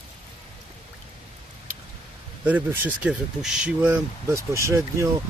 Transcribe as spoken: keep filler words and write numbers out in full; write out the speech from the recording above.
Ryby wszystkie wypuściłem bezpośrednio.